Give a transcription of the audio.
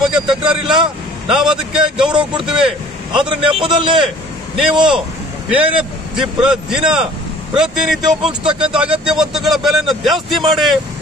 ಬಗ್ಗೆ ತಕರಾರಿಲ್ಲ, ನಾವು ಅದಕ್ಕೆ ಗೌರವ ಕೊಡ್ತೀವಿ. ಅದ್ರ ನೆಪದಲ್ಲಿ ನೀವು ಬೇರೆ ದಿನ ಪ್ರತಿನಿತ್ಯ ಉಪಯೋಗಿಸ್ತಕ್ಕಂಥ ಅಗತ್ಯ ವಸ್ತುಗಳ ಬೆಲೆಯನ್ನು ಜಾಸ್ತಿ ಮಾಡಿ.